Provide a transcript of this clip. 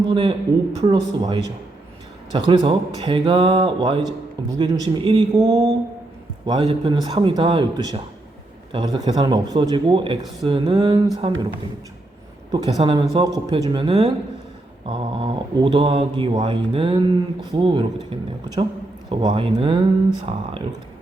3분의 5 플러스 y죠. 자, 그래서 걔가 y 무게중심이 1이고 y좌표는 3이다 요 뜻이야. 자, 그래서 계산하면 없어지고 x는 3 이렇게 되겠죠. 또 계산하면서 곱해주면은 5 더하기 y는 9 이렇게 되겠네요. 그쵸? 그래서 y는 4 이렇게.